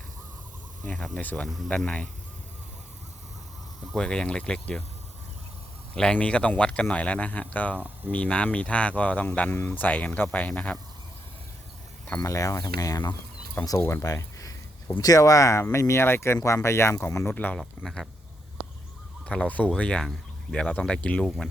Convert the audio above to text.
นี่ครับในสวนด้านใน ต้นกล้วยก็ยังเล็ก ๆ อยู่ แรงนี้ก็ต้องวัดกันหน่อยแล้วนะฮะ ก็มีน้ำมีท่าก็ต้องดันใส่กันเข้าไปนะครับ ทำมาแล้วทำไงอะเนาะต้องสู้กันไป ผมเชื่อว่าไม่มีอะไรเกินความพยายามของมนุษย์เราหรอกนะครับ ถ้าเราสู้สักอย่าง เดี๋ยวเราต้องได้กินลูกมัน